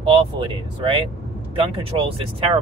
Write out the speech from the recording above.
awful it is, right? Gun control is this terrible.